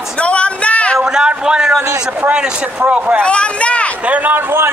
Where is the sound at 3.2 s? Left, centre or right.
Left.